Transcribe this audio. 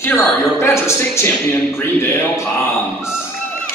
Here are your Badger State Champion Greendale Poms.